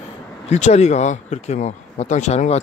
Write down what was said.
일자리가 그렇게 뭐 마땅치 않은 것 같아요.